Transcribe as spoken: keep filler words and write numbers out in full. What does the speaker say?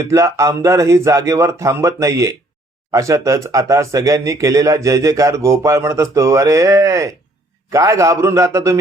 तिथला आमदारही जागेवर थांबत नाहीये. अशातच आता सगळ्यांनी केलेला जय जयकार गोपाळ म्हणत असतो, अरे काय घाबरून राहता तुम्ही?